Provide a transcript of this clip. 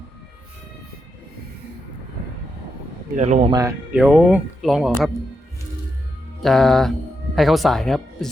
มีแต่ลมออกมา เดี๋ยวลองออกครับ จะให้เขาสายนะครับ